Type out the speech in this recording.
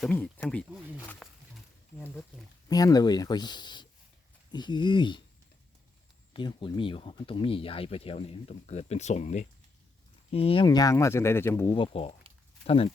ก็มีทั้งพี่ แม่นเบิดเลย แม่นเลยเว้ยก็เฮ้ยที่ต้องคุณมีบ่มันต้องมียายไปแถวนี้มันต้องเกิดเป็นส่งเด้ยังยางมาจังไดแต่จังบูบ่พอท่านั้น